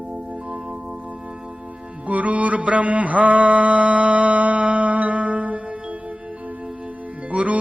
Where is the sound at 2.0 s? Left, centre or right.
Right.